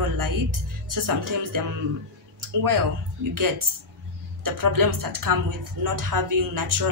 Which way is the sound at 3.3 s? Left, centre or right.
Right.